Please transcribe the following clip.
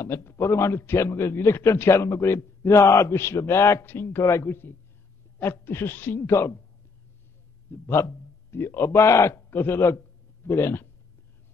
পরমাণু থেকে আরম্ভ করে ইলেকট্রন থেকে আরম্ভ করে বিরাট বিশ্ব এক শৃঙ্খলায় ঘুরছে, এত সুশৃঙ্খল, ভাবতে অবাক কথা বলে না।